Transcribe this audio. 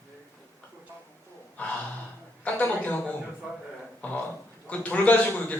아, 땅 따먹기 하고, 그 돌 가지고 이렇게.